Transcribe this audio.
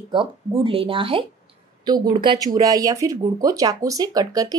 Cup गुड़ लेना है। तो गुड़ का चूरा या फिर गुड़ को चाकू से कट करके।